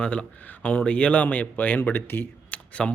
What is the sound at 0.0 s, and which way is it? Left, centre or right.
Speech, centre.